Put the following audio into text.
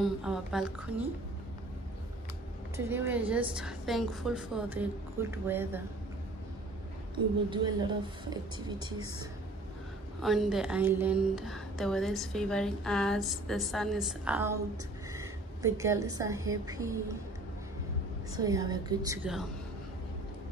Our balcony. Today we are just thankful for the good weather. We will do a lot of activities on the island. The weather is favoring us, the sun is out, the girls are happy. So yeah, we're good to go.